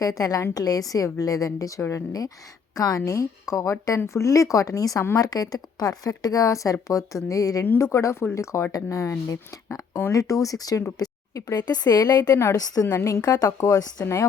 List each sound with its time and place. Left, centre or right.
0.0 s a woman's voice: left
1.9 s speech: left
3.0 s a woman's voice: left
7.8 s speech: left
8.7 s a woman's voice: left
12.5 s a woman's voice: left
13.2 s speech: left
14.0 s speech: left